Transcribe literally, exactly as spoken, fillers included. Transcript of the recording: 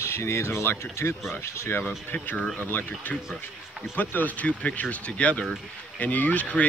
She needs an electric toothbrush. So you have a picture of electric toothbrush. You put those two pictures together and you use creative.